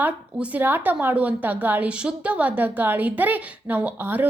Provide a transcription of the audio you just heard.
ಉಸಿರಾಟ ಮಾಡುವಂಥ ಗಾಳಿ, ಶುದ್ಧವಾದ ಗಾಳಿ ಇದ್ದರೆ ನಾವು ಆರೋಗ್ಯ.